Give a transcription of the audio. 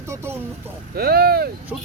তত উন্নত।